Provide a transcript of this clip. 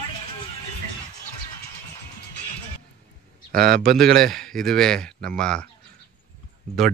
ಬಂಧುಗಳೇ, ಇದುವೇ ನಮ್ಮ ದೊಡ್ಡ.